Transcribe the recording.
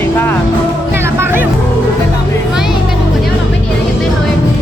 ค่ะ แต่ละปังก็อยู่ ไม่กระดูกกระเดี่ยวเราไม่ดีแล้วอย่าเต้นเลย